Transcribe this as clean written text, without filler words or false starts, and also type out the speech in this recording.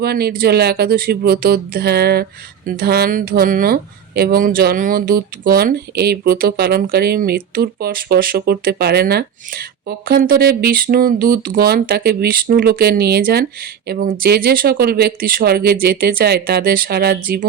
নির্জলা একাদশী ব্রত ধান ধন্য এবং জন্মদূতগণ এই ব্রত পালনকারী মৃত্যুর পর স্পর্শ করতে পারে না। পক্ষান্তরে বিষ্ণু দূতগণ তাকে বিষ্ণু লোকে নিয়ে যান এবং যে যে সকল ব্যক্তি স্বর্গে যেতে চায় তাদের সারা জীবন।